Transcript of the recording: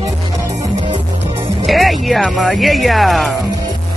Ella, Mayella.